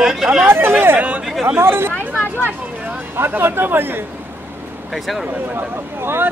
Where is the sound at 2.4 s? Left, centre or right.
Right.